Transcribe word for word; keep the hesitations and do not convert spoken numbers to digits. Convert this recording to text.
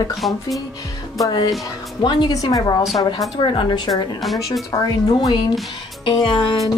Comfy, but one, you can see my bra, so I would have to wear an undershirt, and undershirts are annoying, and